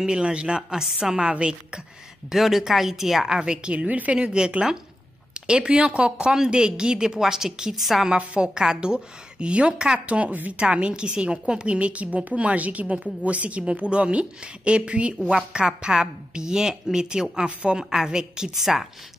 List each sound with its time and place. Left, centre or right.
0.0 s a woman's voice: centre
1.1 s a woman's voice: centre
2.3 s speech: centre
3.3 s a woman's voice: centre
8.1 s a woman's voice: centre
10.6 s a woman's voice: centre